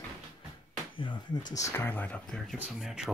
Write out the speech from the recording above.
Yeah, I think that's a skylight up there. Get some natural.